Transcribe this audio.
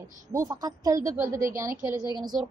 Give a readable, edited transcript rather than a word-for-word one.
Bu faqat tilni bildi degani kelajagini zo'r.